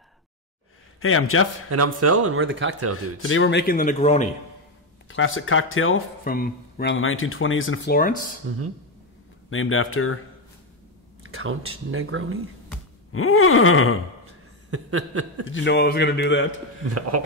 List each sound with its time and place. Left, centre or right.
1.0 s speech: left
1.7 s speech: right
3.2 s speech: left; by 4.3 s centre
5.0 s speech: left
8.5 s speech: right
9.5 s speech: left
11.3 s speech: right
13.1 s speech: left
14.7 s speech: right
15.5 s speech: left
17.1 s speech: right